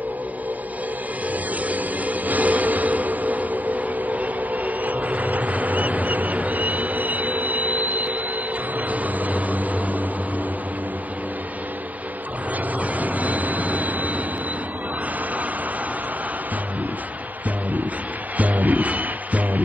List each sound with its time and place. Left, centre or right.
1.7 s music: right
8.9 s a sound: right
13.0 s train: right
18.4 s music: right